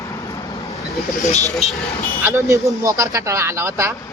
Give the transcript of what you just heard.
आणि इकडे डोंगर आहे. आलो निघून, मोकार कटाळा आला होता.